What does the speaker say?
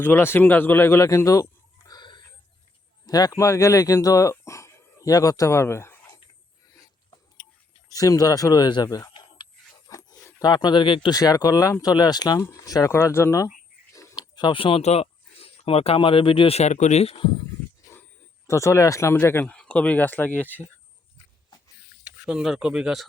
গাছগুলো, সিম গাছগুলো, এগুলো কিন্তু এক মাস গেলেই কিন্তু ইয়া করতে পারবে, সিম ধরা শুরু হয়ে যাবে। তো আপনাদেরকে একটু শেয়ার করলাম, চলে আসলাম শেয়ার করার জন্য। সবসময় তো আমার কামারের ভিডিও শেয়ার করি, তো চলে আসলাম। দেখেন কবি গাছ লাগিয়েছি, সুন্দর কবি গাছ।